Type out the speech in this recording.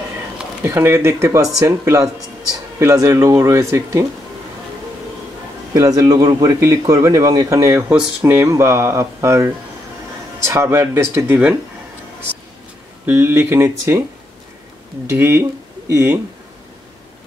এখানে দেখতে পাচ্ছেন প্লাজের লোগো রয়েছে একটি। প্লাজের লোগোর উপরে ক্লিক করবেন এবং এখানে হোস্ট নেম বা আপনার সার্ভার অ্যাড্রেসটি দিবেন। লিখে নিচ্ছি DE।